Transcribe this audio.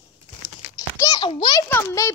Get away from me!